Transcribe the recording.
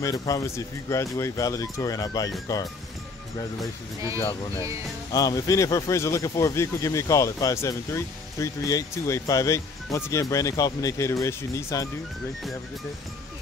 Made a promise, if you graduate valedictorian, I'll buy you a car. Congratulations and good job on that. If any of her friends are looking for a vehicle, give me a call at 573-338-2858. Once again, Brandon Kaufman, aka the Red Shoe Nissan Dude. Red Shoe, have a good day.